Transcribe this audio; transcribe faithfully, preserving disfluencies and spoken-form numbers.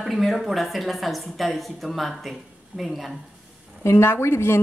Primero por hacer la salsita de jitomate. Vengan. En agua hirviendo.